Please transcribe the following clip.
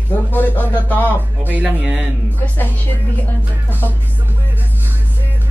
Don't put it on the top. Okay lang yan. Because I should be on the top.